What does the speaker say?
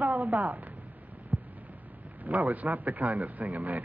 All about? Well, it's not the kind of thing a man